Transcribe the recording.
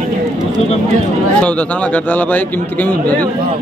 सौदा चांगला करता आला पाहिजे, किमती कमी होऊन जातील.